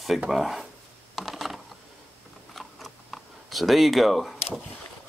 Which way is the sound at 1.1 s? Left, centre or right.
Centre.